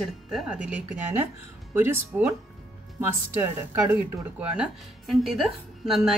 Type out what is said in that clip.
എടുത്ത് അതിലേക്ക് ഞാൻ ഒരു സ്പൂൺ മസ്റ്റേർഡ് കടുക് ഇട്ട് കൊടുക്കുവാണ്. എന്നിട്ടിത് നന്നായി.